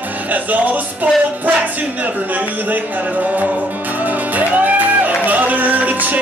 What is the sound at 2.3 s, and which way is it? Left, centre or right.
Music, right.